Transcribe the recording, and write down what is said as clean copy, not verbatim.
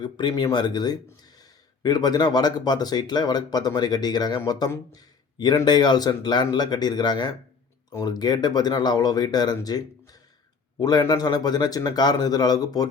ப்ரீமியமாக இருக்குது. வீடு பார்த்தீங்கன்னா வடக்கு பார்த்த சைட்டில் வடக்கு பார்த்த மாதிரி கட்டிக்கிறாங்க. மொத்தம் 2.25 சென்ட் லேண்டில் கட்டியிருக்கிறாங்க. உங்களுக்கு கேட்டே பார்த்தீங்கன்னா நல்லா அவ்வளோ வெயிட்டாக இருந்துச்சு. உள்ள என்ட்ரன்ஸ் ஆனால் பார்த்தீங்கன்னா சின்ன கார் நிறுத்துகிற அளவுக்கு போர்ச்.